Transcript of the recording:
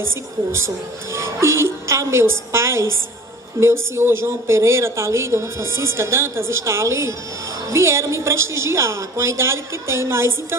Esse curso. E a meus pais, meu senhor João Pereira está ali, Dona Francisca Dantas está ali, vieram me prestigiar com a idade que tem, mas